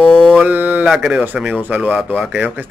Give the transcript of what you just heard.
Hola queridos amigos, un saludo a todos aquellos que